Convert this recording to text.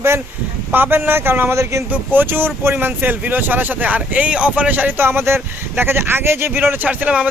পাবেন না, কারণ আমাদের কিন্তু প্রচুর পরিমাণ সেল ভিডিও ছাড়ার সাথে। আর এই অফারের শাড়ি তো আমাদের দেখা যায় আগে যে ভিডিওটা ছাড়ছিলাম আমাদের।